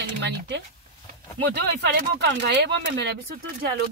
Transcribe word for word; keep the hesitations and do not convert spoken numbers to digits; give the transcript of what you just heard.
L'humanité. Moto oyo ifale bokanga ye, bomemela biso to dialogue.